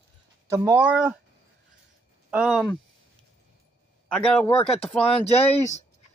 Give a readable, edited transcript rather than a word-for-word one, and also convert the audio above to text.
Tomorrow, I gotta work at the Flying J's.